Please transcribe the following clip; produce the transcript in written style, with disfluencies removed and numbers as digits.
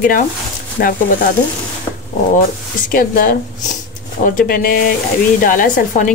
ग्राम, मैं आपको बता दूं। और इसके अंदर और जो मैंने अभी डाला है सल्फोनिक